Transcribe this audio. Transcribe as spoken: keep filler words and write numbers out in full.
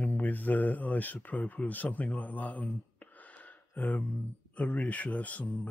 With uh, isopropyl or something like that, and um, I really should have some.